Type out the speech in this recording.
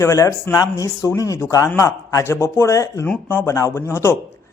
Jewellers નામની સોનીની દુકાનમાં આજે બપોરે લૂંટનો બનાવ બન્યો હતો.